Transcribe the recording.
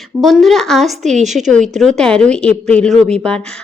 বন্ধুরা, আজ 30শে চৈত্র 13ই এপ্রিল রবিবার।